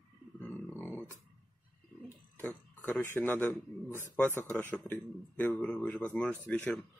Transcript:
Вот. Так, короче, надо высыпаться хорошо при первой же возможности вечером.